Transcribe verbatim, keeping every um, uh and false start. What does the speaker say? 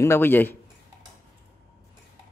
Đó quý vị.